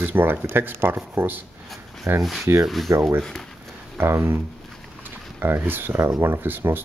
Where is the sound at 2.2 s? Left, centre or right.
Centre.